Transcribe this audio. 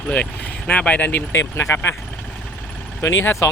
เลย หน้าใบดันดินเต็มนะครับอ่ะ ตัวนี้ถ้า